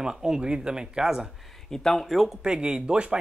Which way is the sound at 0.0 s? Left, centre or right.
Centre.